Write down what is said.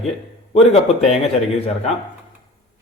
1 cup തേങ്ങ ചിരകി ചേർക്കാം.